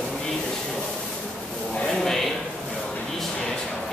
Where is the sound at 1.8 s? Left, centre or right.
Centre.